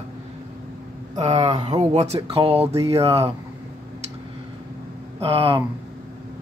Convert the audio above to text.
oh, what's it called? The